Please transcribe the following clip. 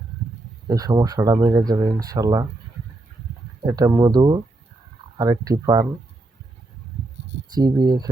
এই সমস্যাটা মিটে যাবে ইনশাল্লাহ। এটা মধু আরেকটি পান চিবিয়ে।